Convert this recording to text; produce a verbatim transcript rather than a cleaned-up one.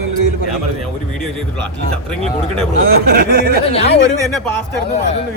ഞാൻ പറഞ്ഞു, ഞാൻ ഒരു വീഡിയോ ചെയ്തിട്ടുള്ളൂ, അറ്റ്ലീസ്റ്റ് അത്രയെങ്കിലും കൊടുക്കണ്ടേ ബ്രോ? ഞാൻ ഒരു എന്നെ പാസ്റ്റർ.